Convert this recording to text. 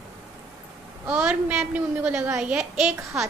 और मैं अपनी मम्मी को लगाई है एक हाथ।